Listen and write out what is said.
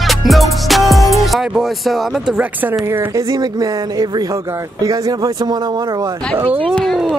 No stylish. All right, boys, so I'm at the rec center here. Izzy McMahon, Avery Hogarth. You guys gonna play some one-on-one or what? Oh,